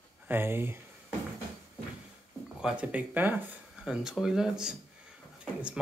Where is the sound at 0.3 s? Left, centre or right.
Right.